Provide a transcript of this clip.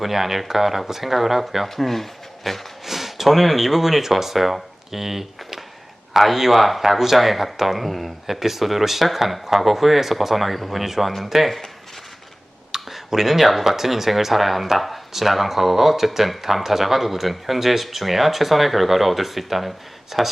부분이 아닐까라고 생각을 하고요. 네. 저는 이 부분이 좋았어요. 이 아이와 야구장에 갔던 에피소드로 시작하는 과거 후회에서 벗어나기 부분이 좋았는데, 우리는 야구 같은 인생을 살아야 한다. 지나간 과거가 어쨌든 다음 타자가 누구든 현재에 집중해야 최선의 결과를 얻을 수 있다는 사실.